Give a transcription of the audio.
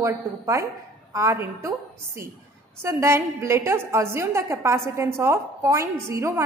Over 2 pi R into C. So then let us assume the capacitance of 0.01.